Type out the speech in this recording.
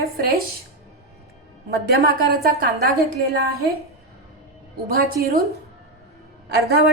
Fresh मध्यम आकाराचा कांदा घेतलेला आहे उभा चिरून, अर्धा.